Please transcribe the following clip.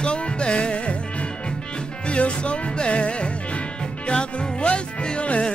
So bad, feel so bad, got the worst feeling.